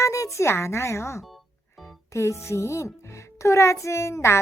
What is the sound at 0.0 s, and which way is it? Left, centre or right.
A child's voice, left.